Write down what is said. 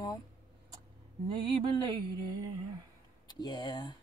Neighbor lady. Yeah.